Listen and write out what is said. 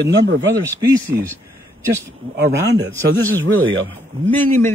A number of other species just around it. So this is really a many, many